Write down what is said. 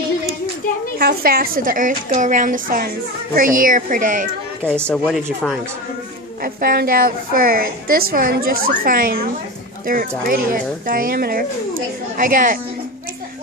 How fast did the Earth go around the sun per year, per day? Okay, so what did you find? I found out for this one, just to find the diameter, I got